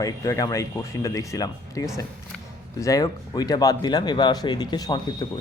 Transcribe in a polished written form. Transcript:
একটু আগে আমরা এই কোশ্চেনটা দেখছিলাম, ঠিক আছে? তো যাই হোক, ওইটা বাদ দিলাম। এবার আসো এদিকে সংক্ষিপ্ত।